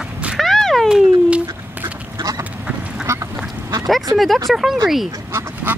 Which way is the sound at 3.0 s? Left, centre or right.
Right.